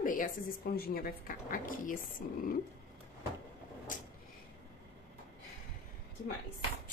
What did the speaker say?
Daí essas esponjinhas vai ficar aqui assim. Que mais?